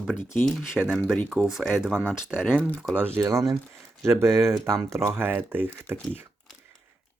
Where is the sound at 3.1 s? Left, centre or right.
Right.